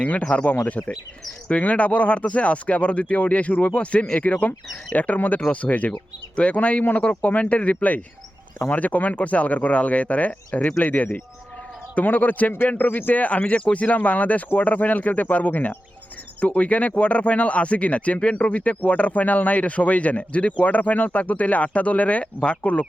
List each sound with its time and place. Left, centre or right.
0.0 s speech: left
5.9 s speech: left
13.2 s speech: left
19.2 s speech: left